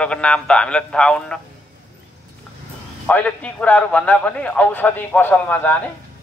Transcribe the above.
नाम त हामीलाई थाहा हुन्न। अहिले ती कुराहरू भन्दा पनि औषधि पसलमा जाने।